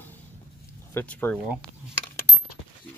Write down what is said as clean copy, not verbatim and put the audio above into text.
Fits pretty well.